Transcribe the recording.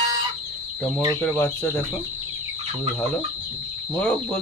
এটা মোরগের বাচ্চা, দেখো খুবই ভালো মোরগ।